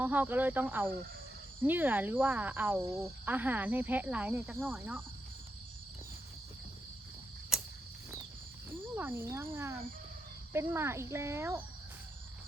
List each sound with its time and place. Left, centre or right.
0.0 s speech: centre
7.5 s cricket: centre
9.0 s speech: centre